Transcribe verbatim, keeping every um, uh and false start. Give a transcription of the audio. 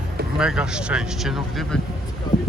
Mega szczęście, no gdyby.